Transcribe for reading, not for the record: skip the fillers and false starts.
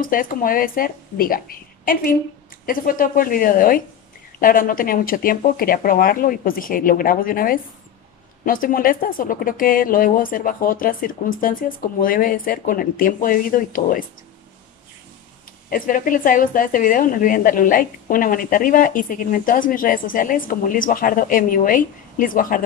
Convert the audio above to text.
Ustedes como debe ser, díganme. En fin, eso fue todo por el video de hoy. La verdad no tenía mucho tiempo, quería probarlo y pues dije, lo grabo de una vez. No estoy molesta, solo creo que lo debo hacer bajo otras circunstancias, como debe de ser, con el tiempo debido y todo esto. Espero que les haya gustado este video, no olviden darle un like, una manita arriba y seguirme en todas mis redes sociales como Liz Guajardo MUA, Liz Guajardo.